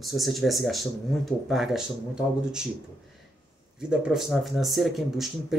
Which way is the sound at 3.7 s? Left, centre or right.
Centre.